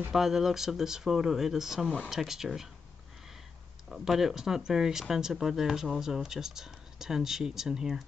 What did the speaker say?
By the looks of this photo, it is somewhat textured, but it was not very expensive. But there's also just 10 sheets in here.